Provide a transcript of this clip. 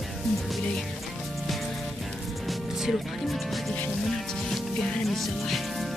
انظروا إليه. تصل قادمة هذه الحيوانات في عالم الزواحف.